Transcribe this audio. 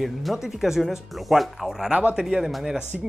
Notificaciones, lo cual ahorrará batería de manera significativa.